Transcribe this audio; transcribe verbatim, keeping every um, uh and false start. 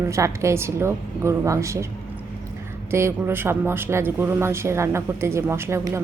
টাটকাই ছিল গরু মাংসের। তো এগুলো সব মশলা, গরু মাংসের রান্না করতে যে মশলাগুলো।